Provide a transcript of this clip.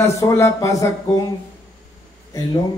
Sola pasa con el hombre.